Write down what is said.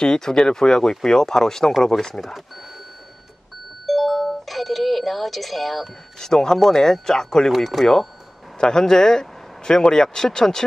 키 두 개를 보유하고 있고요. 바로 시동 걸어보겠습니다. 카드를 넣어주세요. 시동 한 번에 쫙 걸리고 있고요. 자, 현재 주행거리 약 7,700.